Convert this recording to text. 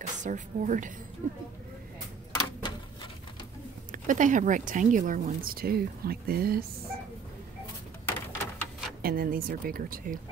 A surfboard. But they have rectangular ones too, like this. And then these are bigger too.